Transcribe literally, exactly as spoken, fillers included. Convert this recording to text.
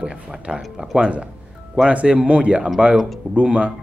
Yafuatayo. La kwanza, kuwa na sehemu moja ambayo huduma.